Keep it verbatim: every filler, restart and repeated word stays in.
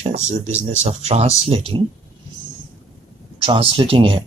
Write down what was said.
It's the business of translating, translating a.